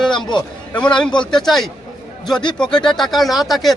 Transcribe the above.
নামবো। এমন আমি বলতে চাই, যদি পকেটে টাকা না থাকে।